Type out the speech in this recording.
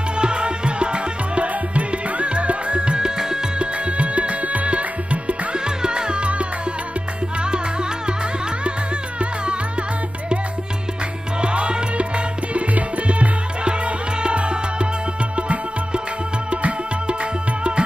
(no speech)